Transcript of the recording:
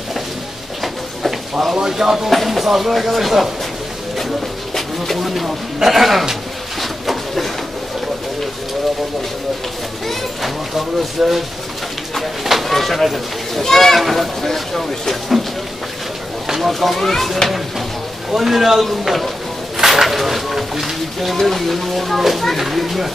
Paralar kağıt olsun misafir arkadaşlar. Allah kabul etsin. Allah kabul etsin. 10 lira al bunlar. Bir kere vermiyorum, 10 lira oldu, 20.